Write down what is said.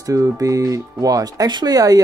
To be washed. Actually, I